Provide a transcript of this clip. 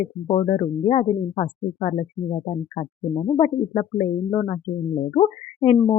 Border ఉంది. అది నేను ఫస్ట్ వీక్ వరలక్ష్మి వ్రతానికి కట్టుకున్నాను. బట్ ఇట్లా ప్లెయిన్లో నాకేం లేదు. అండ్.